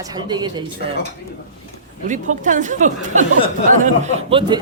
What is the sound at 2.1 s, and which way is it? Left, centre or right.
Speech, right.